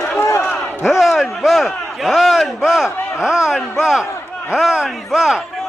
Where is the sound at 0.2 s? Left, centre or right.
Left.